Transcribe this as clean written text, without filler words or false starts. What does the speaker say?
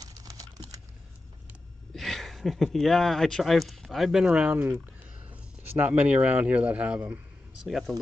Yeah, I've been around, and there's not many around here that have them. So we got the